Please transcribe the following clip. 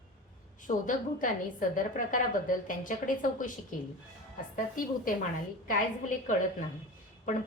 शोधक भूतांनी सदर प्रकाराबद्दल त्यांच्याकडे चौकशी केली असता ती भूते म्हणाली, काय झाले कळत नाही, पण.